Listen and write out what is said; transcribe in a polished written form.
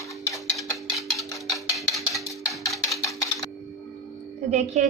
तो देखिए।